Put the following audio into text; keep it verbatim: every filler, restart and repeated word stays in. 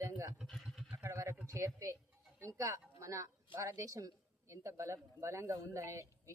విధంగా అక్కడ వరకు చేరితే ఇంకా మన భారతదేశం ఎంత బల బలంగా ఉందనే.